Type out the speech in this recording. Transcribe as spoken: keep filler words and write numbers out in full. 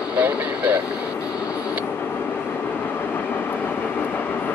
No defect.